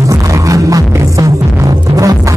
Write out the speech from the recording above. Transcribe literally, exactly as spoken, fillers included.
Dengan mati.